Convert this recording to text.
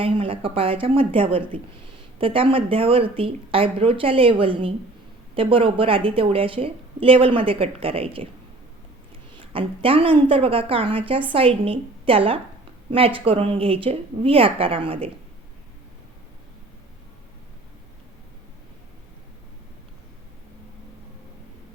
आहे मला कपाळाच्या मध्यावरती, तर त्या मध्यावरती आयब्रोच्या लेवलनी ते बरोबर आधी तेवढे असे लेवलमध्ये कट करायचे आणि त्यानंतर बघा कानाच्या साईडनी त्याला मॅच करून घ्यायचे व्ही आकारामध्ये.